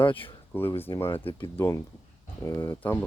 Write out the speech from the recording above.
Коли ви знімаєте піддон, там.